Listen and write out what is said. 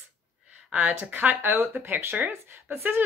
to cut out the pictures, but scissors